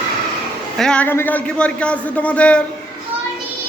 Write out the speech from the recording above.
হ্যাঁ, আগামীকাল কি পরীক্ষা আছে তোমাদের?